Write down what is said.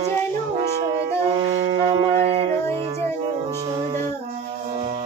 যেন সদা, আমার রয় যেন সদা।